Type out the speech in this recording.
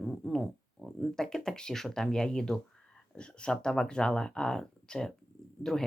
Ну, не таке таксі, що там я їду з автовокзала, а це друге.